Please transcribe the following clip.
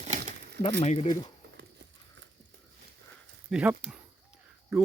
ดับใหม่ก็ได้ดู นี่ครับ ดู